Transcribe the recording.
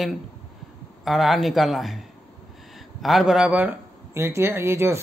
और आर निकालना है। आर बराबर 80, ये जो।